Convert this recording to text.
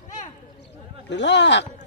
Relax.